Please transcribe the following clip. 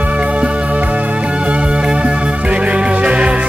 Taking a chance.